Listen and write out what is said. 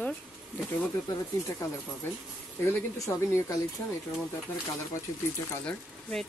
এটার মধ্যে আপনারা তিনটা কালার পাবেন। এগুলো কিন্তু সবই নিউ কালেকশন। এটার মধ্যে আপনারা কালার পাচ্ছেন তিনটা কালার। রেড।